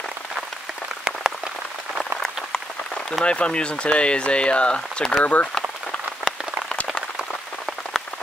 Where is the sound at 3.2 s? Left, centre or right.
Centre.